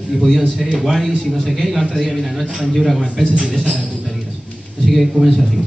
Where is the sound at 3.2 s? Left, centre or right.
Right.